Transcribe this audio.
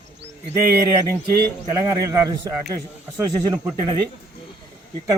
ఇదే ఏరియా నుంచి Telangana real association పుట్టినది. ఇక్కడ.